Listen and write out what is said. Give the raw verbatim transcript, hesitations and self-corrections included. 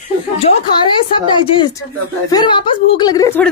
जो खा रहे हैं सब डाइजेस्ट, फिर वापस भूख लग रही है थोड़ी।